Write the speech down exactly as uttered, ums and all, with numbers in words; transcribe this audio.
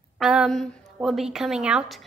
um, will be coming out.